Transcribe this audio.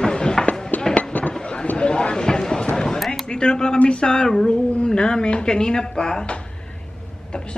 Guys, dito na pala kami sa room namin. Kanina pa. Tapos